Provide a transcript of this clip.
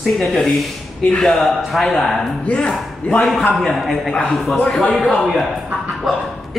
Signature dish in the Thailand. Yeah. Why you come here? I ask you first. Why you come here? Well,